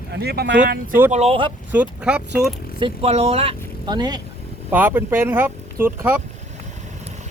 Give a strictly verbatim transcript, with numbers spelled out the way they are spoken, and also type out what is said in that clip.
อันนี้ประมาณ สุด สิบกว่าโลครับ สุดครับสุด สิบกว่าโลละตอนนี้ ปลาเป็นๆครับ สุดครับ